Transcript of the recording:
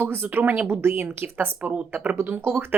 З утримання будинків та споруд та прибудинкових.